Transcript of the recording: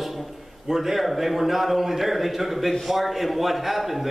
Were there. They were not only there, they took a big part in what happened.